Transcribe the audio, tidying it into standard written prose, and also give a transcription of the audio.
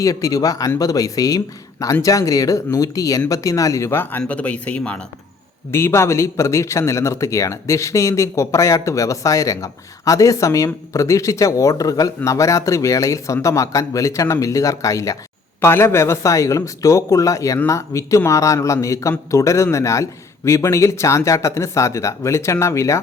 8 രൂപ 50 പൈസയും അഞ്ചാം ഗ്രേഡ് 184 രൂപ 50 പൈസയുമാണ്. ദീപാവലി പ്രതീക്ഷ നിലനിർത്തുകയാണ് ദക്ഷിണേന്ത്യൻ കൊപ്രയാട്ട് വ്യവസായ രംഗം. അതേസമയം പ്രതീക്ഷിച്ച ഓർഡറുകൾ നവരാത്രി വേളയിൽ സ്വന്തമാക്കാൻ വെളിച്ചെണ്ണ മില്ലുകാർക്കായില്ല. പല വ്യവസായികളും സ്റ്റോക്കുള്ള എണ്ണ വിറ്റുമാറാനുള്ള നീക്കം തുടരുന്നതിനാൽ വിപണിയിൽ ചാഞ്ചാട്ടത്തിന് സാധ്യത. വെളിച്ചെണ്ണ വില.